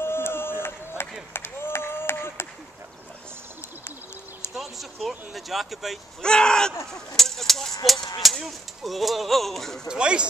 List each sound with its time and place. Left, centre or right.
0.0 s a sound: left
4.6 s speech: centre
6.2 s speech: centre
6.9 s a sound: centre
8.2 s speech: centre
9.8 s speech: centre